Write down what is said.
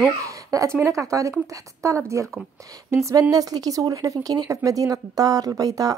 الاثمنه كنعطيها لكم تحت الطلب ديالكم. بالنسبة للناس اللي كيسولوا حنا فين كاينين، حنا في مدينة الدار البيضاء.